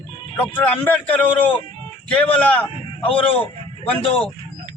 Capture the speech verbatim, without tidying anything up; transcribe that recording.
Doctor Ambedkar ಅವರು ಕೇವಲ ಅವರು ಒಂದು.